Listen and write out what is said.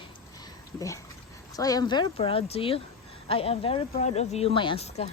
So I am very proud to you. I am very proud of you, my Aska.